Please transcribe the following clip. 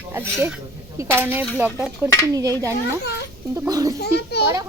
আজকে কী কারণে ব্লগটা করছি নিজেই জানি না, কিন্তু করছি।